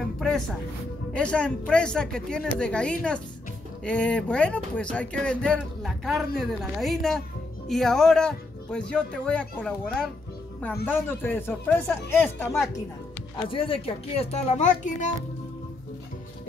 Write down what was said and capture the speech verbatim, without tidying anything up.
Empresa, esa empresa que tienes de gallinas, eh, bueno, pues hay que vender la carne de la gallina y ahora pues yo te voy a colaborar mandándote de sorpresa esta máquina. Así es de que aquí está la máquina.